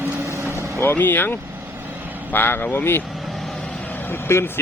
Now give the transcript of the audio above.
บ่มีหยัง ปลาก็บ่มี มันตื่นเสี